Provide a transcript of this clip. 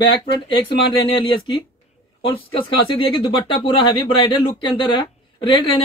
Back front एक समान रहने वाली है इसकी। और उसका खासियत ये है कि दुपट्टा पूरा heavy bridal look के अंदर है। रेट रहने